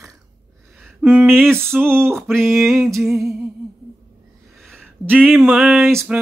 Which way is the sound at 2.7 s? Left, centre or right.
Right.